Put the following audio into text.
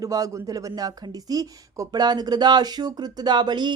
ಗೊಂದಲವನ್ನ ಖಂಡಿಸಿ ಕೊಪ್ಪಳ ನಗರದ ಅಶೋಕ್ ವೃತ್ತದ ಬಳಿ.